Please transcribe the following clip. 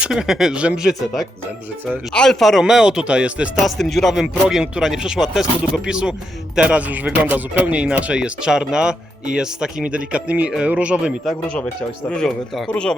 Żembrzyce, tak? Zembrzyce. Alfa Romeo tutaj jest, to jest ta z tym dziurawym progiem, która nie przeszła testu długopisu. Teraz już wygląda zupełnie inaczej, jest czarna i jest z takimi delikatnymi różowymi, tak? Różowe chciałeś stać. Różowe, tak. Różowe.